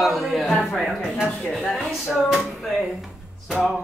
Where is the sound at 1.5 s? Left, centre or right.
Centre.